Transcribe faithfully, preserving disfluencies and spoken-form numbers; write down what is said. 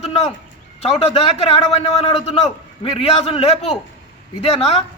అడుగుతున్నావు. చౌట దయాకర్ ఆడవన్యమని అడుగుతున్నావు. మీ రియాజును లేపు. ఇదేనా?